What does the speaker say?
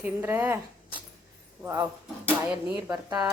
ತಿಂದರೆ ವಾವ್, ಬಾಯಲ್ಲಿ ನೀರು ಬರ್ತಾ.